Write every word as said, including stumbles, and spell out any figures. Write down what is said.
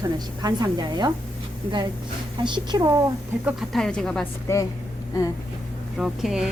원씩 반상자예요. 그러니까 한 십 킬로그램 될 것 같아요. 제가 봤을 때. 예, 그렇게.